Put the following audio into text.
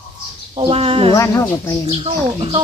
เพราะว่า หมู่บ้านเฮาก็ไป เฮา